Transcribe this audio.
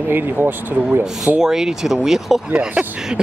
480 horse to the wheel. 480 to the wheel? Yes.